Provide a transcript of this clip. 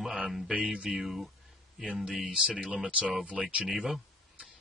On Bayview in the city limits of Lake Geneva.